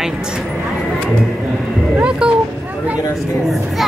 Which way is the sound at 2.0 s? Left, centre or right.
Centre.